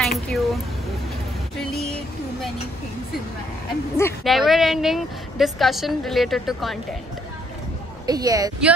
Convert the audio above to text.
Thank you. Really too many things in my hand. Never ending discussion related to content. Yes. You're